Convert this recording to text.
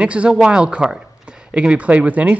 Is a wild card. It can be played with any.